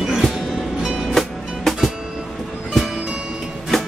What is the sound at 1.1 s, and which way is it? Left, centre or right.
Music, centre.